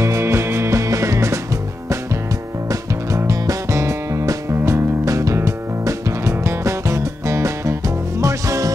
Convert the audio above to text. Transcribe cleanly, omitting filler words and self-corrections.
Marshall.